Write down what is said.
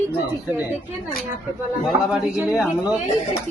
नहीं, सुनिए। देखिए ना यहाँ पे बालाबाड़ी के लिए हम लोग।